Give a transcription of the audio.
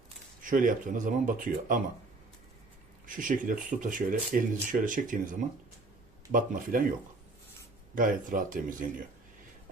Şöyle yaptığınız zaman batıyor ama şu şekilde tutup da şöyle elinizi şöyle çektiğiniz zaman batma falan yok. Gayet rahat temizleniyor.